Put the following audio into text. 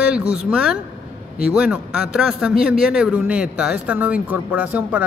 Guzmán. Y bueno, atrás también viene Brunetta, esta nueva incorporación para